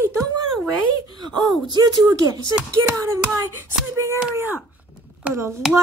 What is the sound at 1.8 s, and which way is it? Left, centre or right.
Speech, right.